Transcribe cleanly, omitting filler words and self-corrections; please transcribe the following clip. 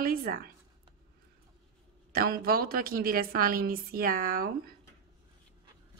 Então, volto aqui em direção à linha inicial.